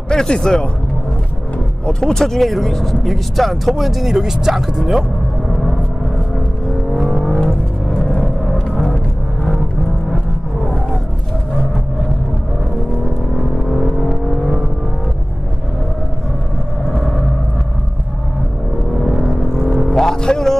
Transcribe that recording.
뺄 수 있어요. 터보차 중에 이러기 쉽지 않, 터보 엔진이 이러기 쉽지 않거든요. 와, 타이어는.